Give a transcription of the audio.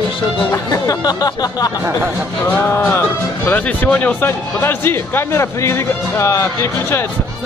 Еще голубее. Подожди, сегодня у Сани... Подожди, камера переключается.